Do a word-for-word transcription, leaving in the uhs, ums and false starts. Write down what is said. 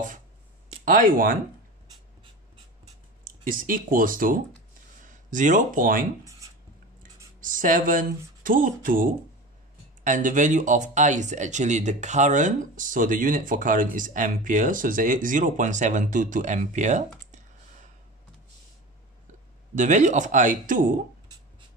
I one is equals to zero point seven two two, and the value of I is actually the current, so the unit for current is ampere, so zero point seven two two ampere. The value of I two.